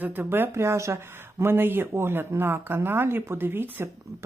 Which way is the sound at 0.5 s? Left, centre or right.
Right.